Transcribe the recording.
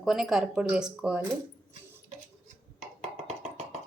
కొన్ని కారపొడి వేసుకోవాలి.